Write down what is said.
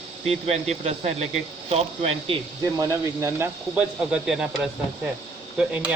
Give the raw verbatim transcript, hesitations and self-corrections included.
T twenty પ્રશ્ન, એટલે કે ટોપ ટ્વેન્ટી જે મનોવિજ્ઞાનના ખૂબ જ અગત્યના પ્રશ્ન છે, તો એની.